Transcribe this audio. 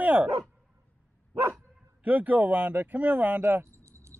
Here. Good girl, Rhonda. Come here, Rhonda.